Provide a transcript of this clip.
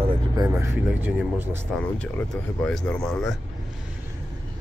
Ale tutaj na chwilę, gdzie nie można stanąć, ale to chyba jest normalne.